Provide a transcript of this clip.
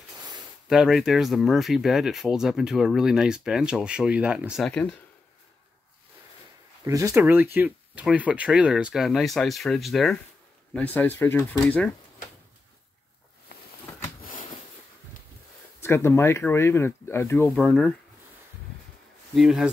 That right there is the Murphy bed. It folds up into a really nice bench. I'll show you that in a second. But it's just a really cute 20-foot trailer. It's got a nice size fridge there. Nice size fridge and freezer. It's got the microwave and a dual burner. It even has